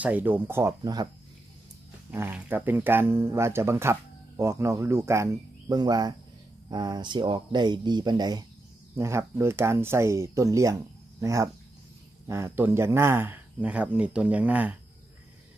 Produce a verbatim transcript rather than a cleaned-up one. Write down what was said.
ใส่โดมขอบนะครับ อ่าก็เป็นการว่าจะบังคับออกนอกฤดูกาลเบิ่งว่า อ่าสิออกได้ดีปานใด นะครับ โดยการใส่ต้นเลี้ยงนะครับ อ่าต้นยางนานะครับนี่ต้นยางนา